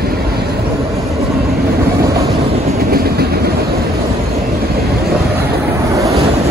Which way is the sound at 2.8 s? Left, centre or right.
Right.